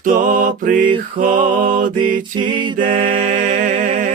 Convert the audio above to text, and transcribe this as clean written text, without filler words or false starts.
Хто приходить і йде.